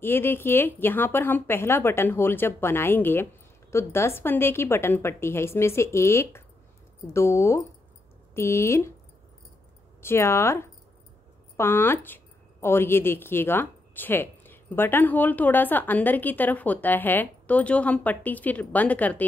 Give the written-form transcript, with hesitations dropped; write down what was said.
ये देखिए यहाँ पर हम पहला बटन होल जब बनाएंगे तो 10 फंदे की बटन पट्टी है, इसमें से 1, 2, 3, 4, 5 और ये देखिएगा 6। बटन होल थोड़ा सा अंदर की तरफ होता है तो जो हम पट्टी फिर बंद करते